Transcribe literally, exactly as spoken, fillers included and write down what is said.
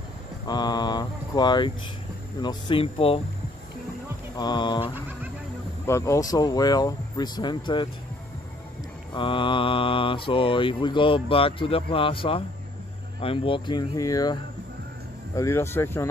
Uh, quite, you know, simple, uh, but also well presented. Uh, so if we go back to the plaza, I'm walking here a little section.